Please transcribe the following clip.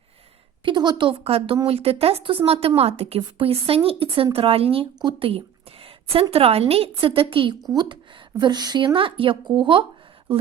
Підготовка до мультитесту з математики: вписані і центральні кути. Центральний – це такий кут, вершина якого